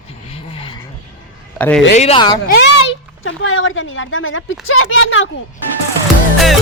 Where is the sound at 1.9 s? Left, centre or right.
Left.